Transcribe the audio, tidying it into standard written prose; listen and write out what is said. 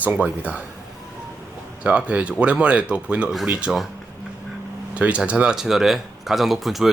쏭박입니다. 자, 앞에 이제 오랜만에 또 보이는 얼굴이 있죠. 저희 잔차나라 채널의 가장 높은 조회.